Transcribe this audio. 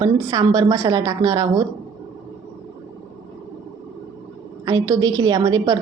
आपण सांबर मसाला टाकणार आहोत आणि तो देखील यामध्ये.